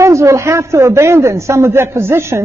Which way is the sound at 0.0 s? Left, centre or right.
Right.